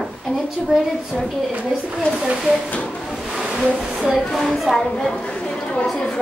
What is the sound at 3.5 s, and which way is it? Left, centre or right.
A woman's voice, centre.